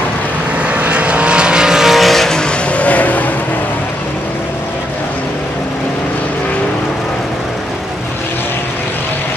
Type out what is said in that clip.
(no speech)